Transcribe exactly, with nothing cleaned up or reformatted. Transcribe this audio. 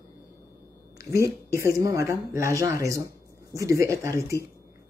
Oui, effectivement, madame, l'agent a raison. Vous devez être arrêté.